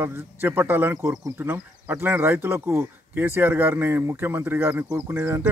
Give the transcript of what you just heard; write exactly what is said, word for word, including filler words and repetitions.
చేపట్టాలని కోరుకుంటున్నాం. అట్లనే రైతులకు కేసీఆర్ గారిని, ముఖ్యమంత్రి గారిని కోరుకునేది అంటే.